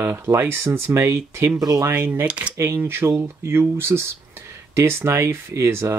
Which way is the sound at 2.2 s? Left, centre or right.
Centre.